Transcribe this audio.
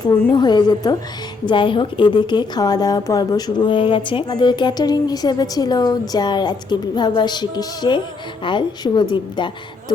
পূর্ণ হয়ে যেত। যাই হোক, এদিকে খাওয়া দাওয়া পর্ব শুরু হয়ে গেছে। আমাদের ক্যাটারিং হিসেবে ছিল যার আজকে বিবাহবার্ষিকী সে আর শুভদীপ দা। তো।